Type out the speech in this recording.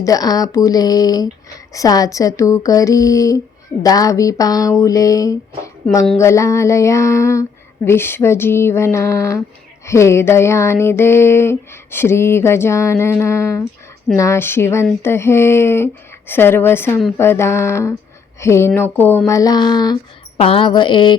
आपुले साच तू करी दावी पाऊले. मंगलालया विश्वजीवना हे दयानिदे श्री गजानना. नाशिवंत हे सर्व संपदा हे नको मला पाव एक.